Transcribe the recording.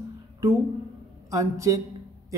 To uncheck.